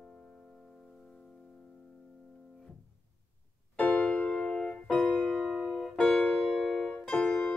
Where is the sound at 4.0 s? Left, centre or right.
Left.